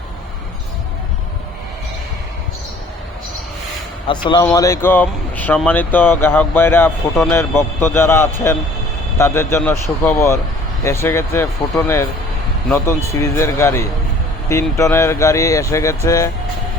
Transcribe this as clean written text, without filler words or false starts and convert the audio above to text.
আসসালামু আলাইকুম সম্মানিত গ্রাহক ভাইরা, ফুটনের ভক্ত যারা আছেন তাদের জন্য সুখবর, এসে গেছে ফুটনের নতুন সিরিজের গাড়ি, 3 টনের গাড়ি এসে গেছে।